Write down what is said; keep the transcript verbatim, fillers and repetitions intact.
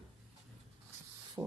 Four.